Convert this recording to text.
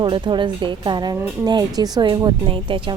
थोडं थोडंच दे, कारण न्यायची सोय होत नाही त्याच्या.